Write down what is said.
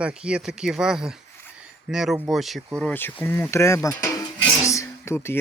Так, є такі ваги неробочі, коротше, кому треба, ось тут є.